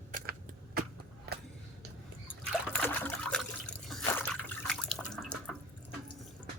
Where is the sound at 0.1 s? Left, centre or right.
Right.